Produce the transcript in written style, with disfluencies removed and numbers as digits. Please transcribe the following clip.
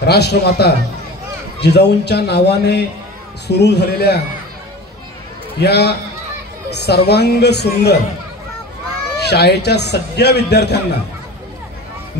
राष्ट्रमाता जिजाऊंच्या नावाने सुरू झालेल्या या सर्वांग सुंदर शाळेच्या सगळ्या विद्यार्थ्यांना.